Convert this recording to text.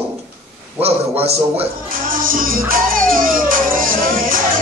Well then, why so wet?